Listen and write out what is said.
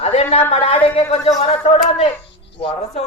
అదేనా మా డాడీకి కొంచెం వరస చూడండి. వరస.